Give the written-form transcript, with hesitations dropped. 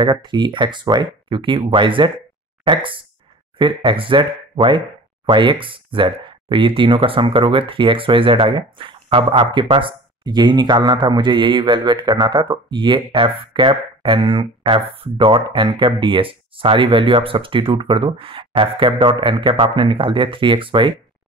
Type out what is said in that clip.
3xy, क्योंकि yz x, फिर xz y, yx z, तो ये तीनों का सम करोगे 3xyz आ गया। अब आपके पास यही निकालना था, मुझे यही इवेलुएट करना था, तो ये f cap n f dot n cap ds सारी वैल्यू आप सब्सटीट्यूट कर दो। F cap dot n cap आपने निकाल दिया 3xy।